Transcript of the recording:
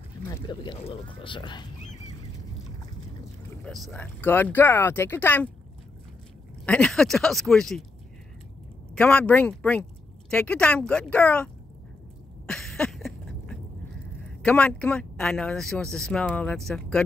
I might be able to get a little closer. Best of that. Good girl. Take your time. I know it's all squishy. Come on, bring. Take your time. Good girl. Come on, come on. I know she wants to smell all that stuff. Good.